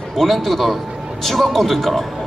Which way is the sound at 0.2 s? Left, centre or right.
Centre.